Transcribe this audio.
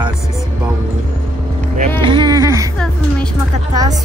Esse baú, né, Bruno? Provavelmente uma catástrofe.